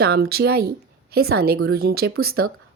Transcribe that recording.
श्यामची आई हे साने गुरुजींचे पुस्तक.